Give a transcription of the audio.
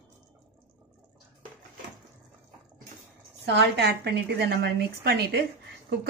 Salt add பண்ணிட்டு இதை நம்ம மிக்ஸ் பண்ணிட்டு குக்கர்.